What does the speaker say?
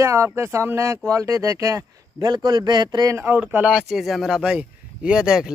आपके सामने क्वालिटी देखें, बिल्कुल बेहतरीन और क्लास चीज़ है मेरा भाई, ये देख।